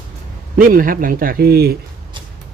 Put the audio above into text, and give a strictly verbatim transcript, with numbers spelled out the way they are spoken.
นิ่มนะครับ หลังจากที่